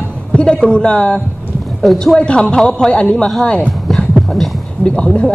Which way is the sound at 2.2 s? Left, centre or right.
Centre.